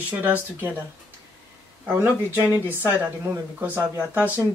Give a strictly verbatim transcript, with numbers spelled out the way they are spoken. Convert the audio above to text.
Shoulders together. I will not be joining the side at the moment because I'll be attaching.